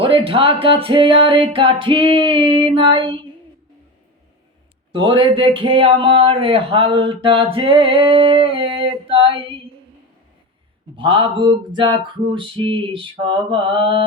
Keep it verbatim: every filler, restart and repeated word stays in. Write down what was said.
ওরে ঢাক আছে আর কাঠি নাই, তোরে দেখে আমার হালটা যে তাই, ভাবুক যা খুশি সবাই।